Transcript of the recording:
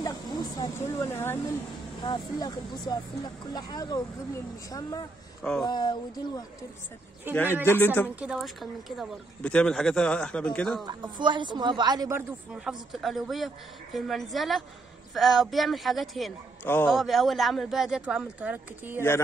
عندك بوص هتقول وأنا هقفل لك البوص وهقفل لك كل حاجة وتجيب لي المشمع ودول وهتطير في سنة. يعني الدل انت من كده وأشكال من كده برضه. بتعمل حاجات أحلى من كده؟ في واحد اسمه أبو علي برضو في محافظة القليوبيه في المنزلة، بيعمل حاجات هنا. هو اللي عامل بقى ديت وعامل طيارات كتير. يعني.